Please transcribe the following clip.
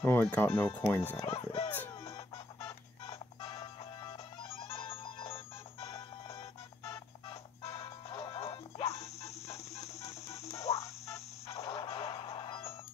Oh, I got no coins out of it.